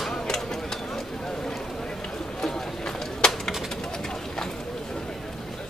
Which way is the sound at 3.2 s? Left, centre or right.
Left.